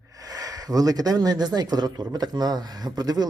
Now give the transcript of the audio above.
Велике, та я не знаю квадратуру. Ми так продивилися.